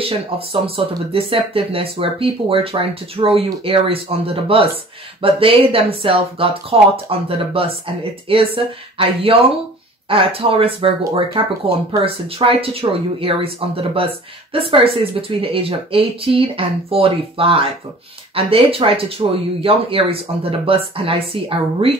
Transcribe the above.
Of some sort of a deceptiveness where people were trying to throw you Aries under the bus, but they themselves got caught under the bus. And it is a young Taurus, Virgo, or a Capricorn person tried to throw you Aries under the bus. This person is between the age of 18 and 45, and they tried to throw you young Aries under the bus. And I see a